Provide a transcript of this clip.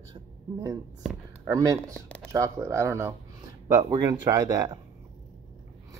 Mints or mint chocolate. I don't know. But we're going to try that.